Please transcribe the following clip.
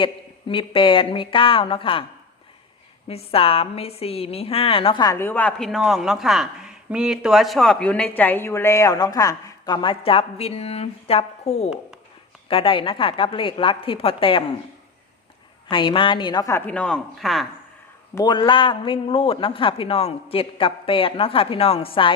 7 มี 8 มี 9เนาะค่ะ มี 3 มี 4 มี 5เนาะค่ะ หรือว่าพี่น้องเนาะค่ะ มีตัวชอบอยู่ในใจอยู่แล้วเนาะค่ะ ก็มาจับวินจับคู่ ก็ได้นะคะ กับเลขลักที่พ่อแต้ม ให้มานี่เนาะค่ะ พี่น้องค่ะ บนล่างวิ่งลูดเนาะค่ะ พี่น้อง7กับ8เนาะค่ะ พี่น้องสาย